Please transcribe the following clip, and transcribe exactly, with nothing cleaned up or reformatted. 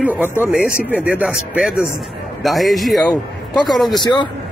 Otonense vender das pedras da região. Qual que é o nome do senhor?